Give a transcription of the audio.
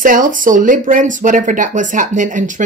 So Librans, whatever that was happening and